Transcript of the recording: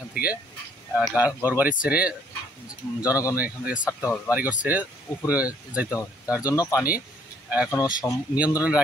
থেকে ঘরবাড়ি ছেড়ে জনগণ এখান থেকে ছাড়তে হবে, বাড়িঘর ছেড়ে উপরে যেতে হবে। তার জন্য পানি এখনও নিয়ন্ত্রণে।